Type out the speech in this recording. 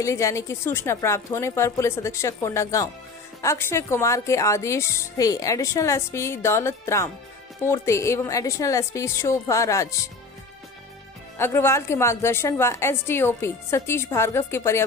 ले जाने की सूचना प्राप्त होने पर पुलिस अधीक्षक कोंडागांव अक्षय कुमार के आदेश से एडिशनल एसपी दौलत राम पोर्ते एवं एडिशनल एसपी शोभाराज अग्रवाल के मार्गदर्शन व एसडीओपी सतीश भार्गव के